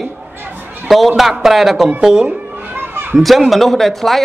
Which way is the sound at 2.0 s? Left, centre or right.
Centre.